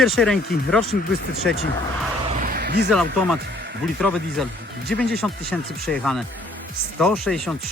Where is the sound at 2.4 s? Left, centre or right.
Right.